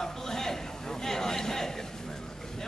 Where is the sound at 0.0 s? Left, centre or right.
Centre.